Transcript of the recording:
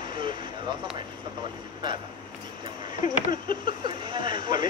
คือแล้วสมัยศตวรรษที่18อะจริงยังไง มันไม่